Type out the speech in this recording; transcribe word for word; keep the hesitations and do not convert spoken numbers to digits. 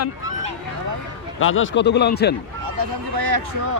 রাজহাঁস কতগুলো আনছেন? ভাই একশো।